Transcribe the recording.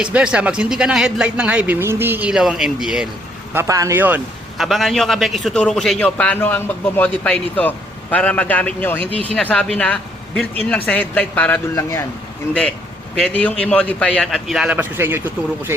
Vice versa, magsindi ka ng headlight ng high beam, hindi ilaw ang MDL. Paano yon? Abangan nyo, Kabek, ituturo ko sa inyo paano ang magmo-modify nito para magamit nyo. Hindi sinasabi na built-in lang sa headlight para dun lang yan. Hindi. Pwede yung i-modify yan at ilalabas ko sa inyo, ituturo ko sa